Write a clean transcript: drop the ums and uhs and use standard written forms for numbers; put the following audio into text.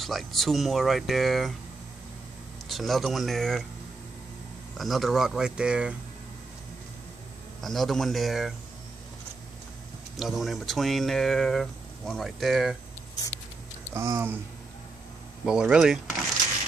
It's like two more right there. It's another one there. Another rock right there. Another one there. Another one in between there. One right there. But what really